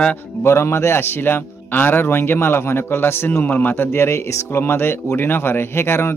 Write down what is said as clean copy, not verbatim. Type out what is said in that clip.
Bormár mazé accílam, añára Ruáingga malafuain ókkol dassé numal matát diyaré iskúlor mazé uçí nofaré. Hé karone.